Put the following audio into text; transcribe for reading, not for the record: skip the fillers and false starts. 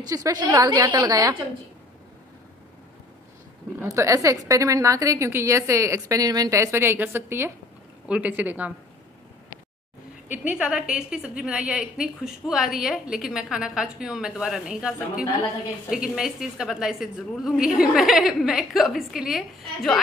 Special डाल के आटा लगाया। तो ऐसे एक्सपेरिमेंट ना करें, क्योंकि ये ऐसे एक्सपेरिमेंट ऐश्वर्या ही कर सकती है, उल्टे सीधे काम। इतनी ज़्यादा टेस्टी सब्जी बनाई है, इतनी खुशबू आ रही है, लेकिन मैं खाना खा चुकी हूँ, मैं दोबारा नहीं खा सकती हूँ। लेकिन मैं इस चीज़ का बदला इसे ज़रूर दूंगी। मैं अब इसके लिए जो।